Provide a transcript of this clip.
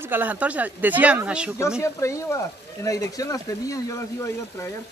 Las antorchas decían a Yo siempre iba, en la dirección las tenían, yo las iba a ir a traer.